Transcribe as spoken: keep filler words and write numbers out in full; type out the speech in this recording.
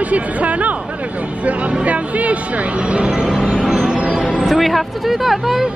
You to turn off down Fear Street. Do we have to do that though?